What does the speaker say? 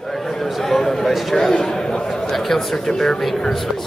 I heard there's a vote on vice chair. Councillor De Baeremaeker is vice.